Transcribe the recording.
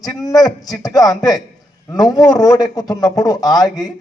చిన్న చిట్కా అంతే. నువ్వు రోడ్ ఎక్కుతున్నప్పుడు ఆగి.